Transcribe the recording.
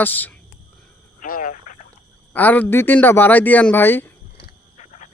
আর দুই তিনটা বাড়াই দিয়েন ভাই।